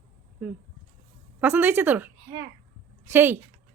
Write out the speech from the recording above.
পছন্দ হয়েছে তোর? হ্যাঁ। সেই।